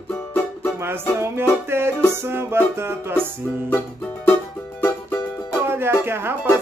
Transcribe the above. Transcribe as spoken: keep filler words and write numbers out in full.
Mas não me altere o samba tanto assim. Olha que a rapaziada.